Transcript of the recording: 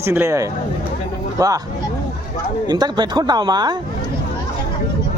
వా, ఇంతకు పెట్టుకుంటావమ్మా?